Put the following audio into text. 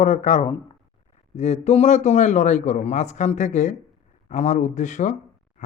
করার কারণ যে তোমরা তোমরাই লড়াই করো, মাঝখান থেকে আমার উদ্দেশ্য।